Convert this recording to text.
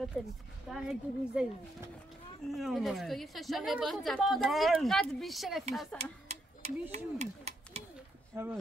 ولش کن، یه خشاهه با مادر اینقدر بی‌شرفی. بیشعور.